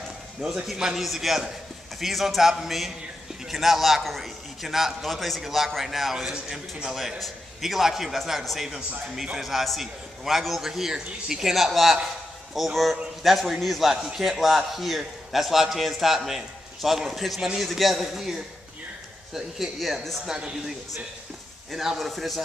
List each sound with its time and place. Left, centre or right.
0.4 s a man's voice: centre
20.2 s a man's voice: centre
21.7 s a man's voice: centre